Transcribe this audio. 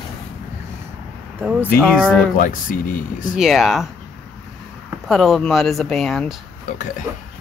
These look like CDs. Yeah. Puddle of Mudd is a band. Okay.